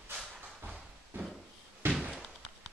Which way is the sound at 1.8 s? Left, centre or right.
Right.